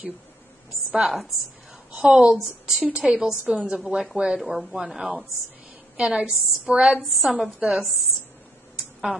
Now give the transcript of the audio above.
Cupispot holds 2 tablespoons of liquid or 1 ounce. And I've spread some of this.